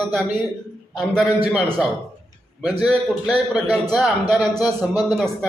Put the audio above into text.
आम्ही आमदारांची माणसं आहोत. म्हणजे कुठल्याही प्रकारचा आमदारांचा संबंध नसताना.